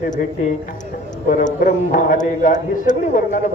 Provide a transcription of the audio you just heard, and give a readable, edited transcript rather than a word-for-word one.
भेटी परब्रह्म आले गा, ही सगळी वर्णन.